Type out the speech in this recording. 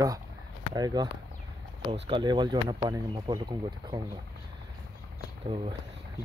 आएगा तो उसका लेवल जो है ना पानी का मैं आप लोगों को दिखाऊंगा। तो।